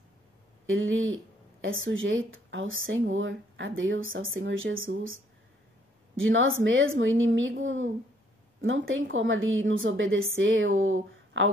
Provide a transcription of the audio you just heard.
Ele é sujeito ao Senhor, a Deus, ao Senhor Jesus. De nós mesmos, o inimigo não tem como ali nos obedecer ou